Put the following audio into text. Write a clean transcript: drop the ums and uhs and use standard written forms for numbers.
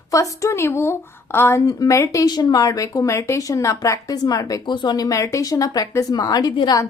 First ನೀವು meditation ಮಾಡಬೇಕು, ಮೆಡಿಟೇಷನ್ನ practice ಮಾಡಬೇಕು. ಸೊ ನೀವು ಮೆಡಿಟೇಷನ್ನ ಪ್ರಾಕ್ಟೀಸ್ ಮಾಡಿದ್ದೀರಾ.